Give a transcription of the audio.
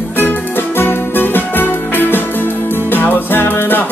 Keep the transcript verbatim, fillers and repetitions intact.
I was having a